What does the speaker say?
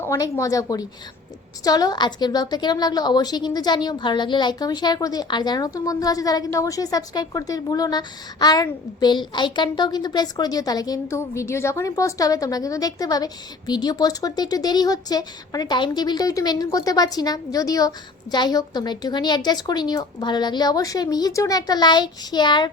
অনেক মজা করি। চলো, আজকের ব্লগটা কিরম লাগলো অবশ্যই কিন্তু জানিও। ভালো লাগলে like, comment, share করে দিও। আর যারা নতুন বন্ধু আছে তারা কিন্তু অবশ্যই সাবস্ক্রাইব করতে ভুলো না, আর বেল আইকনটাও কিন্তু প্রেস করে দিও, তাহলে কিন্তু ভিডিও যখনই পোস্ট হবে তোমরা কিন্তু দেখতে পাবে। ভিডিও পোস্ট করতে একটু দেরি হচ্ছে, মানে টাইম টেবিলটাও একটু মেনটেন করতে পারছি না যদিও, যাই হোক তোমরা একটুখানি অ্যাডজাস্ট করে নিও। ভালো লাগলে অবশ্যই মিহির জন্য একটা লাইক, শেয়ার।